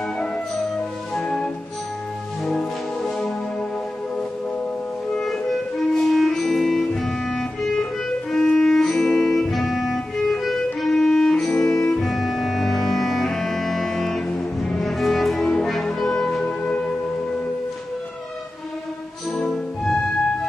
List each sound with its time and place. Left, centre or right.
1.2 s music: centre
5.1 s music: centre
16.6 s music: left
19.4 s music: centre